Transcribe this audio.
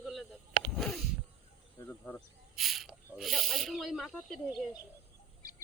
এটা ধরো। এটা একদম ওই মাথাতে ঢেকে এসে।